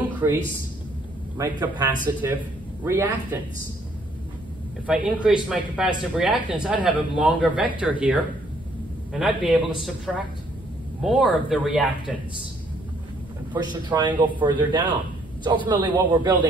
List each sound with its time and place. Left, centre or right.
0.2 s a man's voice: centre
1.4 s a man's voice: centre
4.8 s speech: centre
13.5 s a man's voice: centre